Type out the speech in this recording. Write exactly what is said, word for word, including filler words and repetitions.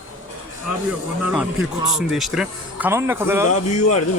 Abi yok onlar Ha, pil kutusunu değiştirin. Canon ne kadar abi? Daha büyüğü var değil mi?